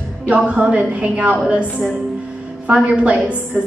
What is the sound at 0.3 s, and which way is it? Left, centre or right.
A woman's voice, right.